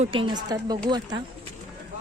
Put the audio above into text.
Shooting असतात, बघू आता.